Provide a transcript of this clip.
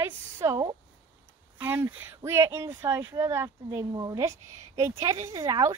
So, we are in the soy field after they mowed it. They tedded it out.